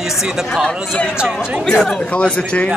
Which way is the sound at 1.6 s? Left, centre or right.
Centre.